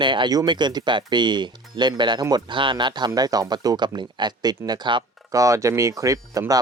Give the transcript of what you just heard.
ในอายุไม่เกิน 18 ปี เล่นไปแล้วทั้งหมด 5 นัดทำได้ 2 ประตูกับ 1 แอสซิสต์นะครับ ก็จะมีคลิปสำหรับ